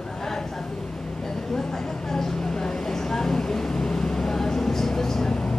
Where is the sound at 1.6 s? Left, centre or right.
Centre.